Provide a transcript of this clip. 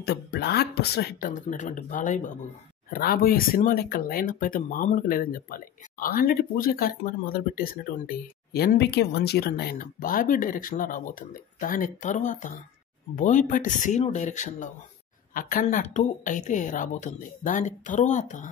Block buster hit అందుకున్నటువంటి Balayya Babu రాబోయే సినిమాల యొక్క లైనప్ అయితే మామూలుగా లేదని చెప్పాలి. ఆల్రెడీ పూజ కార్యక్రమాన్ని మొదలుపెట్టేసినటువంటి NBK 109 Bobby డైరెక్షన్లో రాబోతుంది. దాని తరువాత బోయపాటి సీను డైరెక్షన్లో అఖండ 2 అయితే రాబోతుంది. దాని తరువాత